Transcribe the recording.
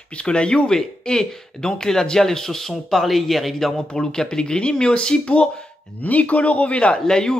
Puisque la Juve et donc les Laziale se sont parlé hier évidemment pour Luca Pellegrini, mais aussi pour Nicolo Rovella. La Juve